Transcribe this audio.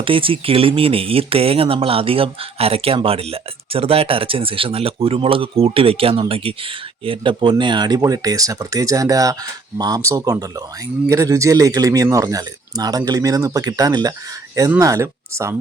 പ്രത്യേകിച്ച് ഈ കിളിമീനെ ഈ തേങ്ങ നമ്മൾ അധികം അരയ്ക്കാൻ പാടില്ല. ചെറുതായിട്ട് അരച്ചതിന് ശേഷം നല്ല കുരുമുളക് കൂട്ടി വെക്കാന്നുണ്ടെങ്കിൽ എന്റെ പൊന്നെ അടിപൊളി ടേസ്റ്റാണ്. പ്രത്യേകിച്ച് അതിന്റെ ആ മാംസമൊക്കെ ഉണ്ടല്ലോ, ഭയങ്കര രുചിയല്ലേ ഈ കിളിമീൻ എന്ന് പറഞ്ഞാൽ. നാടൻ കിളിമീനൊന്നും ഇപ്പോൾ കിട്ടാനില്ല. എന്നാലും.